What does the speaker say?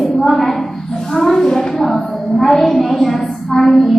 Diplomat, the current director of the United Nations Fund.